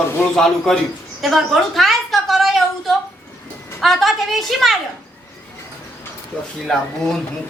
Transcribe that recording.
વરઘોડું ચાલુ કર્યું. તે વરઘોડું થાય જ કે કરો એવું તો. આ તો તે વેશી માર્યો. ચોખ્ખી લાંબુ હું.